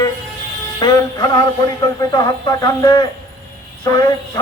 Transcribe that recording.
পিলখানার পরিকল্পিত হত্যাকাণ্ডে শহীদ।